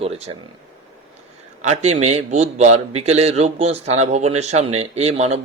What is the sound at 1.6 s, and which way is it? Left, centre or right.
A man's voice, right.